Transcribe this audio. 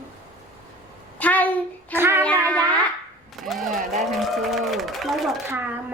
ทัน คานายะ เออได้ทั้งคู่ มันบอกพา